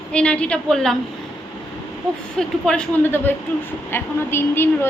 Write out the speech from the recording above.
এই নাইটিটা পরলাম। উফ, একটু পরে সন্ধ্যে দেবো, একটু এখনও দিন দিন।